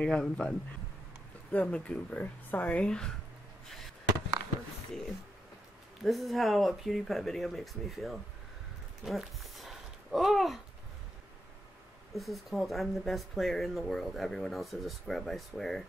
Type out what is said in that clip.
You're having fun. I'm a goober. Sorry. Let's see. This is how a PewDiePie video makes me feel. Oh! This is called I'm the Best Player in the World. Everyone else is a scrub, I swear.